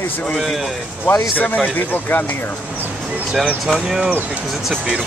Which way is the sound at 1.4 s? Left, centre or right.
Left.